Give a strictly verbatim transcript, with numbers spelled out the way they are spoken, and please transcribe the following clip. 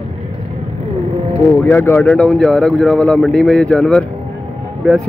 हो गया garden town जा रहा गुजरांवाला मंडी में ये जानवर। बयासी।